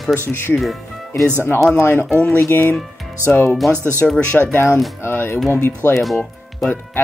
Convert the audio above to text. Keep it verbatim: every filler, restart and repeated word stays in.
Person shooter. It is an online only game, so once the server shut down, uh, it won't be playable. But